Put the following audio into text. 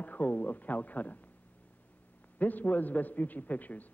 Hole of Calcutta. This was Vespucci Pictures.